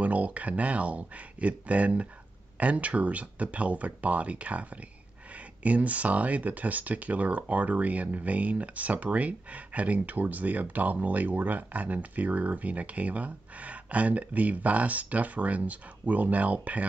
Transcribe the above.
Inguinal canal, it then enters the pelvic body cavity. Inside, the testicular artery and vein separate, heading towards the abdominal aorta and inferior vena cava, and the vas deferens will now pass.